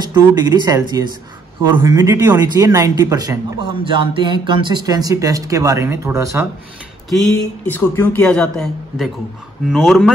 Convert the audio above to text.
-2 degree Celsius और humidity होनी चाहिए 90%। अब हम जानते हैं कंसिस्टेंसी टेस्ट के बारे में थोड़ा सा कि इसको क्यों किया जाता है। देखो, नॉर्मल।